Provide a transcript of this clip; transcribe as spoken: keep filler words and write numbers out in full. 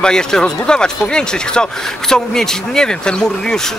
Jeszcze rozbudować, powiększyć. Chcą, chcą mieć, nie wiem, ten mur już.